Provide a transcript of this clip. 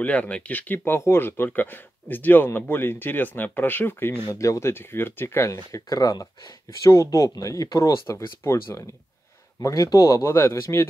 Регулярная. Кишки похожи, только сделана более интересная прошивка именно для вот этих вертикальных экранов. И все удобно и просто в использовании. Магнитола обладает 8